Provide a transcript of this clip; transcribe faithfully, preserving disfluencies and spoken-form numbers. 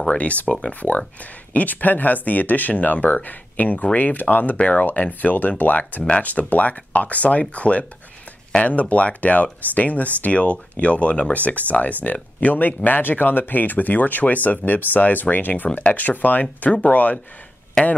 Already spoken for. Each pen has the edition number engraved on the barrel and filled in black to match the black oxide clip and the blacked out stainless steel JoWo number six size nib. You'll make magic on the page with your choice of nib size ranging from extra fine through broad and